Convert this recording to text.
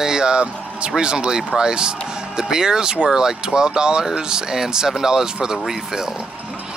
It's reasonably priced. The beers were like $12 and $7 for the refill.